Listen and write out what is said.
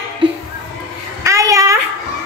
Ayah.